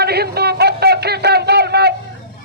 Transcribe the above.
হিন্দু, বৌদ্ধ, খ্রিস্টান দলমত।